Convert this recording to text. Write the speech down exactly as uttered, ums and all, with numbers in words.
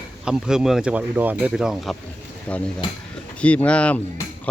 อำเภอเมืองจังหวัดอุดรได้อพี่น้องครับ ตอนนี้ก็ทีมงาน